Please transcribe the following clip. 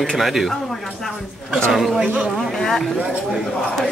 What can I do? Oh my gosh, that one's Whichever one you want.